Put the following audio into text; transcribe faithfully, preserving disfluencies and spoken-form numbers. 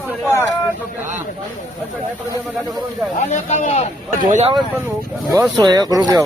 બસો એક રૂપિયા.